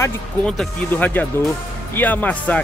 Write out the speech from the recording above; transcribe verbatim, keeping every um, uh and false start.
De conta aqui do radiador e amassar.